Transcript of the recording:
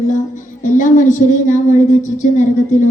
എല്ലാ മനുഷ്യരെയും ഞാൻ വഴിതെറ്റിച്ച് നരകത്തിലോ.